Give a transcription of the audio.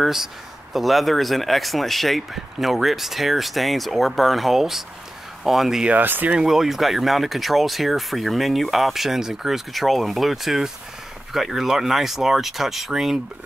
The leather is in excellent shape. No rips, tears, stains, or burn holes. On the steering wheel, you've got your mounted controls here for your menu options and cruise control and Bluetooth. You've got your nice large touchscreen.